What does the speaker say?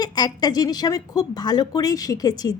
একটা জিনিস আমি খুব ভালো করেই শিখেছি।